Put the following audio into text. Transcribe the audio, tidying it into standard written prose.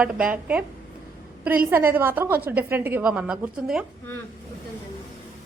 Back ప్రిల్స్ అనేది మాత్రం కొంచెం డిఫరెంట్గా ఇవ్వమన్నా, గుర్తుందిగా? గుర్తుందండి.